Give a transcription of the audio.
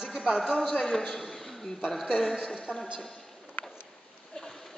Así que para todos ellos y para ustedes esta noche.